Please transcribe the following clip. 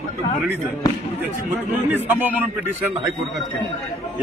फक्त परळीचं आहे, त्याची मतमोजणी थांबवा म्हणून पिटिशन हायकोर्टात केलं.